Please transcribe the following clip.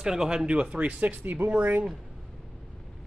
Gonna go ahead and do a 360 boomerang.